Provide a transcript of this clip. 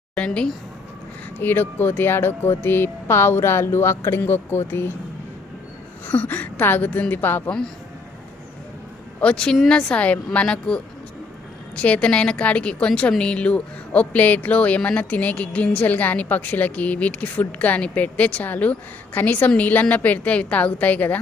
చూడండి, ఈడొక కోతి, ఆడొక కోతి, పావురాళ్ళు, అక్కడ ఇంకొక కోతి తాగుతుంది పాపం. ఓ చిన్న సాయం మనకు చేతనైన కాడికి కొంచెం నీళ్ళు, ఓ ప్లేట్లో ఏమన్నా తినేకి గింజలు కానీ పక్షులకి వీటికి ఫుడ్ కానీ పెడితే చాలు. కనీసం నీళ్ళన్నా పెడితే అవి తాగుతాయి కదా.